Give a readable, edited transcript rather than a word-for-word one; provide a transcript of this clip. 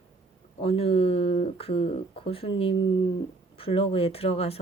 어느 그 고수님 블로그에 들어가서.